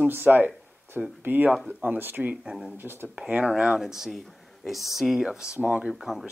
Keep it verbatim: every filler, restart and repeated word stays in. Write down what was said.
Sight to be on the street and then just to pan around and see a sea of small group conversations.